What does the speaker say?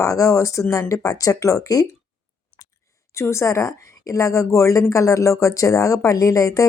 బాగా వస్తుందండి పచ్చట్లోకి. చూసారా, ఇలాగ గోల్డెన్ కలర్లోకి వచ్చేదాకా పల్లీలు అయితే.